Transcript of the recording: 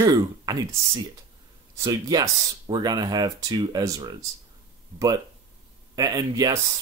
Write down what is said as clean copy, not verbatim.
True, I need to see it. So yes, we're going to have two Ezras, and yes,